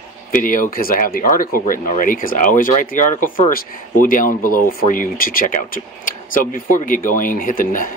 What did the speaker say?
Video, because I have the article written already, because I always write the article first, will be down below for you to check out too. So before we get going, hit the